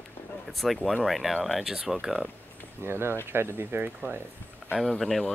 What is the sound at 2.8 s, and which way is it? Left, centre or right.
Speech, right.